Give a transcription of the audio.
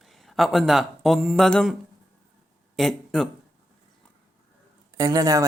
അപ്പോൾ എന്താ, 9ഉം 8ഉം എങ്ങനെയാ?